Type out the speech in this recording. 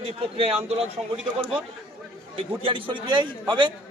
প্রক্রিয়ায় আন্দোলন সংগঠিত করব। এই ঘুটিয়ারি শরীফেই হবে।